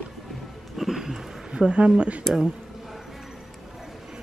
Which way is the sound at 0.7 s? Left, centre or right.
Centre.